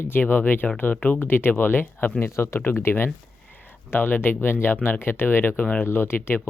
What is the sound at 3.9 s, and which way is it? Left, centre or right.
Speech, left.